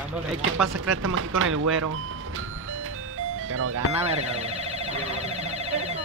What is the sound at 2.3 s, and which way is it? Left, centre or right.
Music, right.